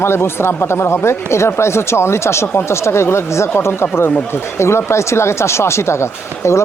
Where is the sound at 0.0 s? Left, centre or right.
Left.